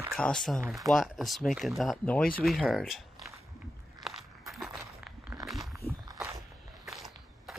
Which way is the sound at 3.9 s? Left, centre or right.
Centre.